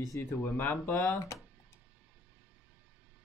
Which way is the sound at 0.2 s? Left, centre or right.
Left.